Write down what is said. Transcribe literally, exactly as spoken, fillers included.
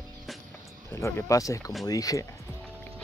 Pero lo que pasa es, como dije,